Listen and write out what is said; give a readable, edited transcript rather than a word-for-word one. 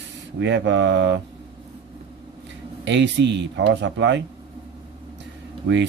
We have a AC power supply with